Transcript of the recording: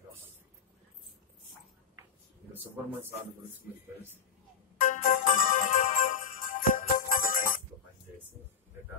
ఇంకా సుబ్రహ్మణ్య స్వామి గురించి మీకు తెలుసు. పనిచేసి.